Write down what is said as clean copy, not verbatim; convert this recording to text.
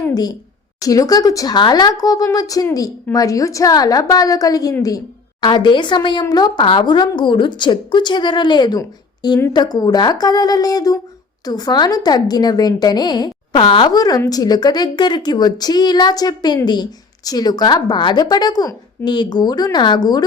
చిలుకకు చాలా కోపం వచ్చింది మరియు చాలా బాధ కలిగింది. అదే సమయంలో పావురం గూడు చెక్కు చెదరలేదు, ఇంత కూడా కదలలేదు. తుఫాను తగ్గిన వెంటనే పావురం చిలుక దగ్గరికి వచ్చి ఇలా చెప్పింది, చిలుక బాధపడకు, నీ గూడు నా గూడు.